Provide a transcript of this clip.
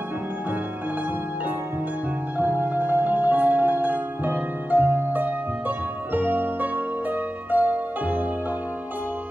(no speech)